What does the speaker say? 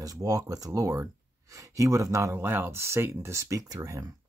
His walk with the Lord, he would have not allowed Satan to speak through him.